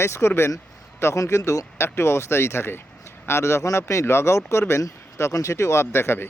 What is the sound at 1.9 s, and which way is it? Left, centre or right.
Speech, left.